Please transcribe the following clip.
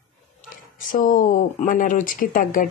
So మన రుచికి తగ్గట్టు.